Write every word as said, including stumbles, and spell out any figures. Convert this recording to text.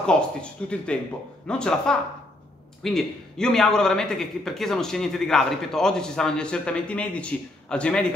Kostic tutto il tempo, non ce la fa. Quindi io mi auguro veramente che per Chiesa non sia niente di grave. Ripeto, oggi ci saranno gli accertamenti medici al J-Medical.